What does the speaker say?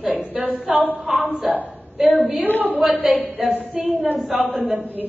Things, their self-concept, their view of what they have seen themselves in the future.